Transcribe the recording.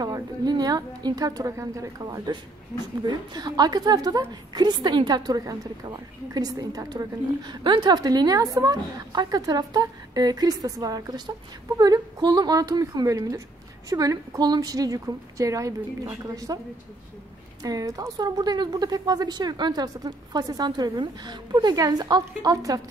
Vardır. Linea intertrochanterica vardır. Bu bölüm. Arka tarafta da crista intertrochanterica var. Crista intertrochanterica. Ön tarafta lineası var. Arka tarafta cristası var arkadaşlar. Bu bölüm collum anatomicum bölümüdür. Şu bölüm collum chirurgicum cerrahi bölümüdür arkadaşlar. Daha sonra burada iniyoruz. Burada pek fazla bir şey yok. Ön taraf zaten facies anterior bölümü. Burada geldiğimizde alt tarafta.